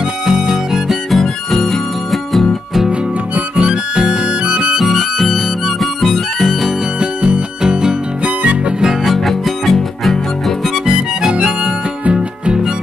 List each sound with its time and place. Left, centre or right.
0.8 s music: centre
3.3 s harmonica: right
3.9 s music: centre
4.7 s music: centre
6.0 s harmonica: centre
7.0 s music: right
9.0 s music: centre
11.3 s harmonica: right